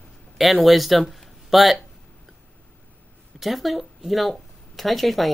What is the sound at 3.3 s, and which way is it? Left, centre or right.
Speech, centre.